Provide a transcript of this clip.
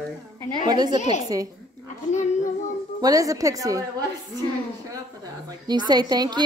What is a pixie? What is a pixie? You say thank you.